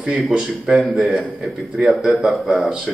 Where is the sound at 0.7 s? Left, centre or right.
Centre.